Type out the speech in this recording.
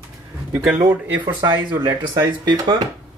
You can load A4 size or letter size paper.